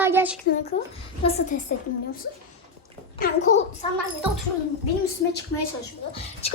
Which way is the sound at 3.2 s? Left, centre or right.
Left.